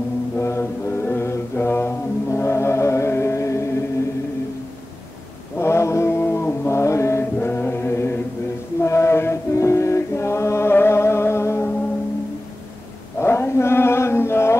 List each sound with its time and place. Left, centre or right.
0.4 s music: left
5.6 s mantra: left
8.8 s music: left
13.2 s a sound: left